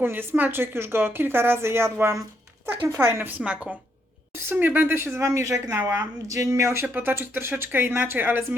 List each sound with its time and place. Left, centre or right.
0.0 s a woman's voice: right
3.2 s a woman's voice: right
4.4 s speech: right
6.8 s a woman's voice: right